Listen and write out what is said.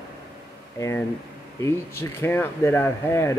And each account that I've had